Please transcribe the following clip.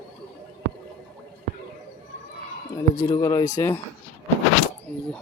এটা জিরো করা হয়েছে। এই যে।